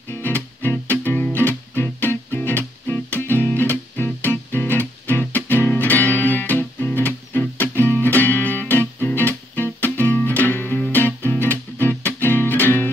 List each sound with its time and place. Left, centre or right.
0.1 s music: left